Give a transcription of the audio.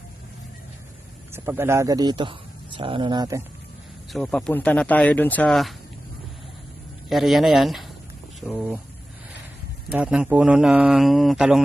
Sa pag-alaga dito sa ano natin. So papunta na tayo dun sa area na yan. So lahat ng puno ng talong.